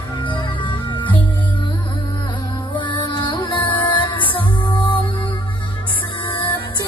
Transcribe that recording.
สิ่ง หวังนานสม สืบ